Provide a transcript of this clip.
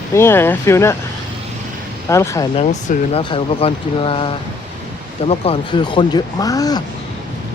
เนี่ย feel เนี่ย ร้านขายหนังสือร้านขายอุปกรณ์กีฬา แต่เมื่อก่อนคือคนเยอะมาก